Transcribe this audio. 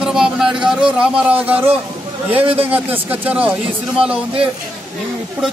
చంద్రబాబు నాయుడు గారు, రామారావు గారు ఏ విధంగా తీసుకొచ్చారో ఈ సినిమాలో ఉంది. ఇప్పుడు.